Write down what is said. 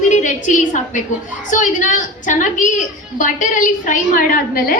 Red chillies ಹಾಕಬೇಕು. So ಇದನ್ನ ಚೆನ್ನಾಗಿ ಬಟರಲ್ಲಿ ಫ್ರೈ ಮಾಡಾದ್ಮೇಲೆ.